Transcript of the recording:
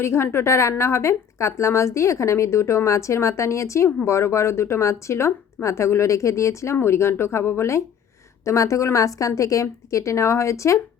মুড়িঘণ্টটা রান্না হবে কাতলা মাছ দিয়ে। এখানে আমি দুটো মাছের মাথা নিয়েছি, বড় বড় দুটো মাছ ছিল, মাথাগুলো রেখে দিয়েছিলাম মুড়িঘণ্ট খাবো বলে। তো মাথাগুলো মাঝখান থেকে কেটে নেওয়া হয়েছে।